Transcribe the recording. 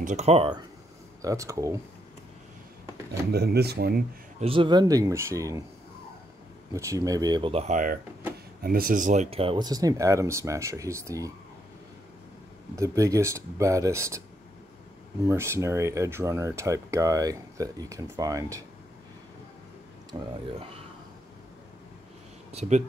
It's a car. That's cool. And then this one is a vending machine, which you may be able to hire. And this is like, what's his name? Adam Smasher. He's the biggest, baddest mercenary edgerunner type guy that you can find. Well, yeah. It's a bit